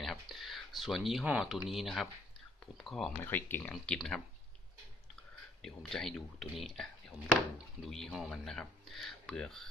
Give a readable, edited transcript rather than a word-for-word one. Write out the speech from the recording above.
นะครับ ส่วนยี่ห้อตัวนี้นะครับ ผมก็ไม่ค่อยเก่งอังกฤษนะครับ เดี๋ยวผมจะให้ดูตัวนี้อ่ะเดี๋ยวผมดูยี่ห้อมันนะครับเผื่อ